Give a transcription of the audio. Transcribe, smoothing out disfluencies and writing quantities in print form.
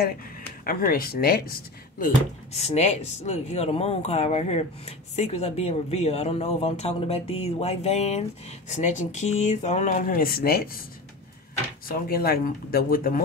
I'm hearing snatched. Look, snatched. Look, here go the moon card right here. Secrets are being revealed. I don't know if I'm talking about these white vans snatching kids. I don't know. I'm hearing snatched. So I'm getting like with the moon.